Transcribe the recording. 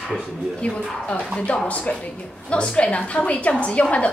Scratch the ear. The dog will scratch the ear. Not scratch 啦，他会这样子用他的。